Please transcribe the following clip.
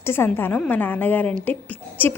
సంతానం మా నాన్నగారంటే పిచ్చి.